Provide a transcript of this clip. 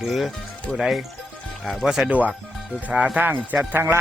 ถือผู้ใด บ่สะดวกปรึกษาทางแชททางไลน์